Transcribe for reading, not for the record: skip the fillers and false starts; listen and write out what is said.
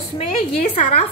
उसमें ये सारा।